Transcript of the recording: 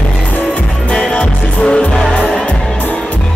Mijn hart is voor mij.